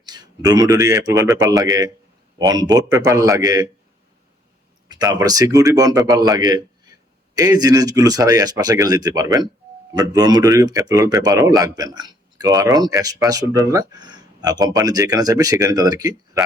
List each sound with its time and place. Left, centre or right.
0.0 s speech: centre
4.9 s speech: centre